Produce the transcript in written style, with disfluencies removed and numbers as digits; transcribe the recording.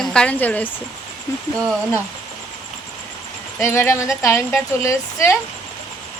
Current চলে এসেছে। তো না, তো এবারে আমাদের কারেন্টটা চলে এসছে।